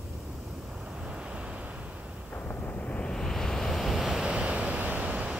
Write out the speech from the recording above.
(no speech)